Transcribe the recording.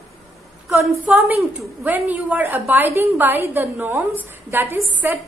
conforming to, when you are abiding by the norms that is set.